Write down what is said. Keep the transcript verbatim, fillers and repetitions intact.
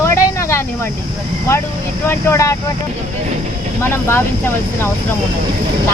ఎవడైనా కానివ్వండి, వాడు ఇటువంటి వాడు అటువంటి వాడు అని చెప్పేసి మనం భావించవలసిన అవసరం ఉన్నది.